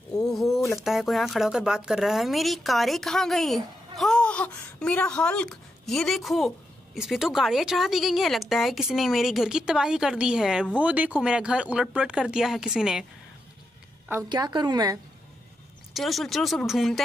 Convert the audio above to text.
ओहो, लगता है कोई यहाँ खड़ा होकर बात कर रहा है। मेरी कारें कहाँ गई? हाँ, मेरा हल्क, ये देखो, इस पे तो गाड़ियाँ चढ़ा दी गई हैं। लगता है किसी ने मेरे घर की तबाही कर दी है। वो देखो, मेरा घर उलट पुलट कर दिया है किसी ने। अब क्या करूँ मैं? चलो चलो चलो, सब ढूंढते।